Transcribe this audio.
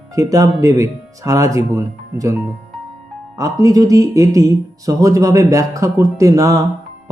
খেতাব দেবে সারা জীবন জন্য। আপনি যদি এটি সহজভাবে ব্যাখ্যা করতে না।